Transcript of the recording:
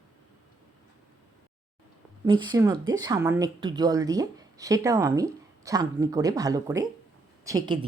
মিক্সির মধ্যে সামান্য একটু জল দিয়ে সেটাও আমি ছাঁকনি করে ভালো করে ছেঁকে দিই।